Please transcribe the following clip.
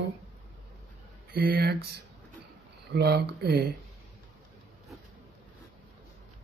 Ax log a.